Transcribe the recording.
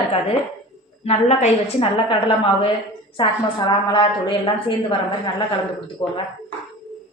இருக்காது. நல்லா கை வச்சு நல்லா கடலை மாவு, சாட் மசாலா, மிளகாத்தூள் எல்லாம் சேர்ந்து வர மாதிரி நல்லா கலந்து கொடுத்துக்கோங்க.